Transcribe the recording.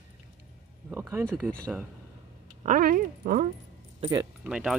All kinds of good stuff. All right, well, look at my dog.